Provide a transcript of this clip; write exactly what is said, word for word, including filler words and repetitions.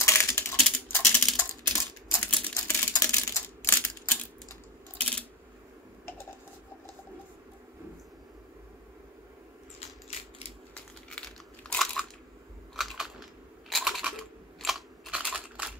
(no speech)